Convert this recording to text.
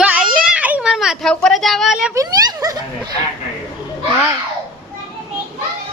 આઈ લે, આઈ મારા માથા ઉપર જ આવા લે પિન્યા. હા.